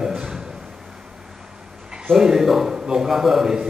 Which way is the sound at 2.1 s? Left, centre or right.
Centre.